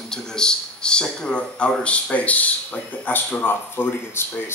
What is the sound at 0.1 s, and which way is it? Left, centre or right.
Speech, centre.